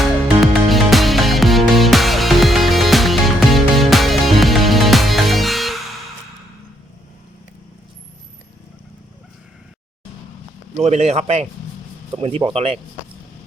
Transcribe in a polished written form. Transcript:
โรยไปเลยครับแป้ง ก็เหมือนที่บอกตอนแรก